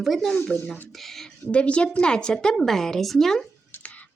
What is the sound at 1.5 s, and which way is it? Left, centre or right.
A woman's voice, left.